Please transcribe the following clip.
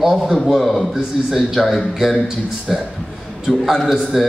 Of the world, this is a gigantic step to understand.